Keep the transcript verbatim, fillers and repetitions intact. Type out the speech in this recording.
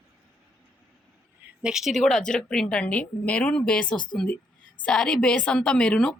Next ఇది కూడా ajrak print అండి. మెరూన్ బేస్ వస్తుంది. శారీ బేస్ అంతా మెరూను.